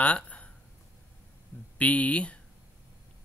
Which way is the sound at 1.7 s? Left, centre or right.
Left.